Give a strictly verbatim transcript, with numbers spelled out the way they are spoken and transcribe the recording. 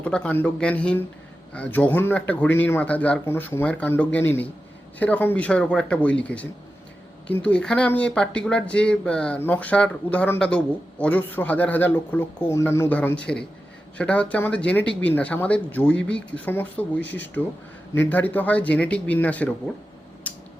কতটা কাণ্ডজ্ঞানহীন, জঘন্য একটা ঘড়ি নির্মাতা যার কোনো সময়ের কাণ্ডজ্ঞানই নেই, সেরকম বিষয়ের ওপর একটা বই লিখেছেন। কিন্তু এখানে আমি এই পার্টিকুলার যে নকশার উদাহরণটা দেবো, অজস্র হাজার হাজার লক্ষ লক্ষ অন্যান্য উদাহরণ ছেড়ে, সেটা হচ্ছে আমাদের জেনেটিক বিন্যাস। আমাদের জৈবিক সমস্ত বৈশিষ্ট্য নির্ধারিত হয় জেনেটিক বিন্যাসের ওপর।